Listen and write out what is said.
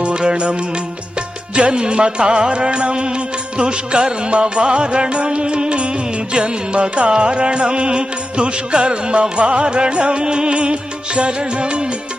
జన్మతారణం దుష్కర్మ వారణం, జన్మతారణం దుష్కర్మ వారణం, శరణం.